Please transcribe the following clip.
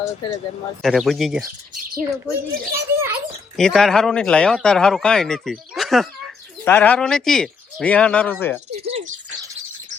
હવે ઘરે જઈને મળશે. ઘરે પૂજી ગયા. ઘરે પહોંચી ગયા. એ તાર હારું નથી લાયો, તાર હારું કાંઈ નથી, તાર હારું નથી, વિહાન હારું છે.